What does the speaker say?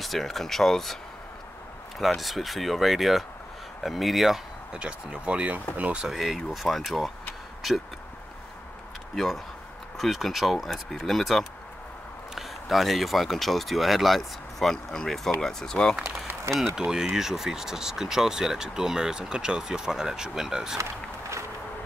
Steering controls, allowing you to switch through your radio and media, adjusting your volume, and also here you will find your cruise control and speed limiter. Down here you'll find controls to your headlights, front and rear fog lights as well. In the door, your usual features such as controls to your electric door mirrors and controls to your front electric windows.